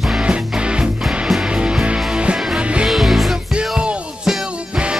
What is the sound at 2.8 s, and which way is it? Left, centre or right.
Music, centre.